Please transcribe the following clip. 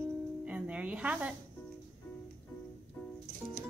And there you have it.